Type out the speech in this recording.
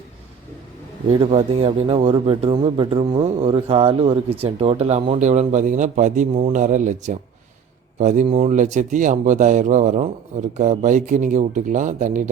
வீடு பார்த்தீங்க அப்படின்னா ஒரு பெட்ரூமு, ஒரு ஹாலு, ஒரு kitchen. Total amount எவ்வளோன்னு பார்த்தீங்கன்னா 13.5 லட்சம், 13,50,000 ரூபா வரும். ஒரு பைக்கு நீங்கள் விட்டுக்கலாம். தண்ணி.